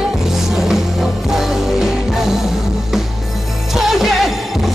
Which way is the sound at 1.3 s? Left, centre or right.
Centre.